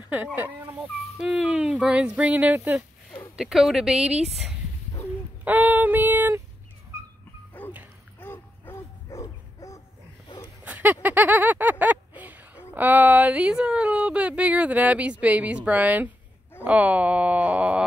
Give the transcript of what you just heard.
Brian's bringing out the Dakota babies. Oh, man. These are a little bit bigger than Abby's babies, Brian. Aw.